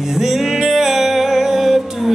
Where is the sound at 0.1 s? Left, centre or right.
Centre.